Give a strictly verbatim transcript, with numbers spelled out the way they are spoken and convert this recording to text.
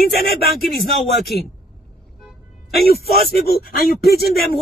Internet banking is not working. And you force people and you pigeon them.